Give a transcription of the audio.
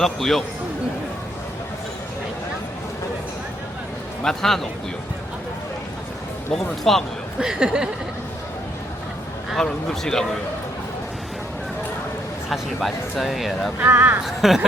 없고요. 맛 하나도 없고요. 먹으면 토하고요. 바로 응급실 가고요. 사실 맛있어요, 여러분. 아.